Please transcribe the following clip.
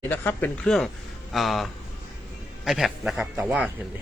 นะครับเป็นเครื่องiPad นะครับ แต่ว่าเห็น